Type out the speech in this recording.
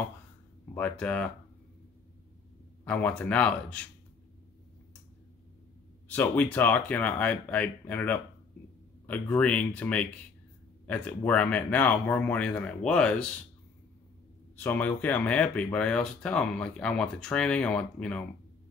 But I want the knowledge. So we talk, and I ended up agreeing to make, where I'm at now, more money than I was. So I'm like, okay, I'm happy. But I also tell him, like, I want the training. I want, you know,